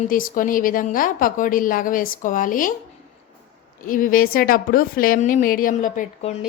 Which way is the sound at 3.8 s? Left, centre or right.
Left.